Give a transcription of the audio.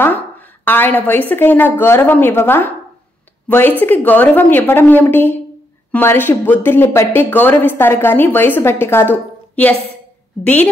ఆయన వయసుకైనా గౌరవం ఇవ్వవా? వయసుకి గౌరవం ఇవ్వడం ఏమిటి? మనిషి బుద్ధుల్ని బట్టి గౌరవిస్తారు గాని వయసు బట్టి కాదు. ఎస్, దీని